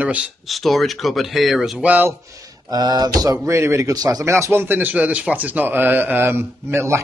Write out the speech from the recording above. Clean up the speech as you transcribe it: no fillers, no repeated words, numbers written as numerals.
Generous storage cupboard here as well. So really, really good size. I mean, that's one thing this flat is not lacking.